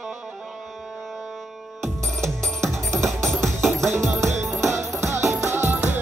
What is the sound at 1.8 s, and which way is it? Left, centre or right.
Music, centre.